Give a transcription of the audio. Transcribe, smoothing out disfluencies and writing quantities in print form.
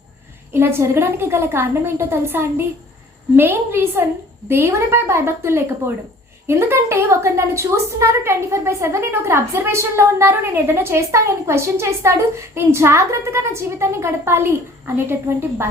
ఇలా జరగడానికి గల కారణం ఏంటో తెలుసా అండి? మెయిన్ రీజన్ దేవునిపై భయభక్తులు లేకపోవడం. ఎందుకంటే ఒకరు నన్ను చూస్తున్నారు 24/7, నేను ఒకరు అబ్జర్వేషన్లో ఉన్నారు, నేను ఏదైనా చేస్తాను, నేను క్వశ్చన్ చేస్తాడు, నేను జాగ్రత్తగా నా జీవితాన్ని గడపాలి అనేటటువంటి.